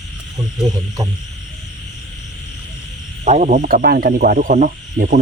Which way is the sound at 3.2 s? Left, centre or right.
Right.